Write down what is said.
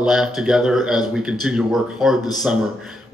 Laugh together as we continue to work hard this summer.